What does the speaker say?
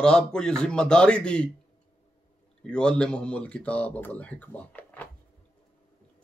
आपको ये जिम्मेदारी दी, युअल्लिमुहुमुल किताब वल हिकमा।